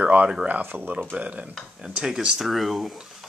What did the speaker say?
Autograph a little bit and take us through.